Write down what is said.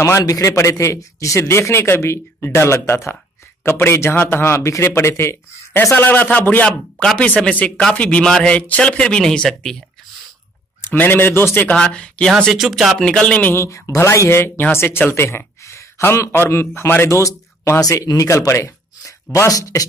सामान बिखरे पड़े थे, जिसे देखने का भी डर लगता था। कपड़े जहां तहां बिखरे पड़े थे। ऐसा लग रहा था बुढ़िया काफी समय से काफी बीमार है, चल फिर भी नहीं सकती है। मैंने मेरे दोस्त से कहा कि यहां से चुपचाप निकलने में ही भलाई है, यहां से चलते हैं। हम और हमारे दोस्त वहां से निकल पड़े। बस।